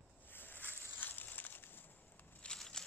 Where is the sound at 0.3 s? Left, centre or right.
Left.